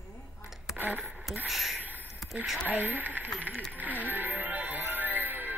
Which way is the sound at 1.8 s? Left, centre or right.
Right.